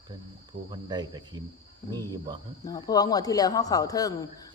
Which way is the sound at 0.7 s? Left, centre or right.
Centre.